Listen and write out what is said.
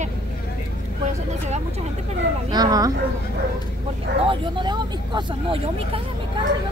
Por eso no se va mucha gente perdió la vida. Ajá. Porque no, yo no dejo mis cosas, no, yo mi casa es mi casa, yo